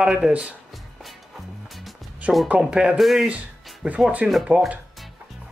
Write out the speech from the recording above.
Comparators. So we'll compare these with what's in the pot.